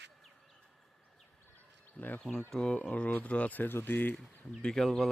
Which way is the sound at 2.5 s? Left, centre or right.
Centre.